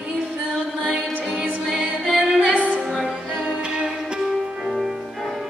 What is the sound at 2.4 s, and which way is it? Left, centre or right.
Music, right.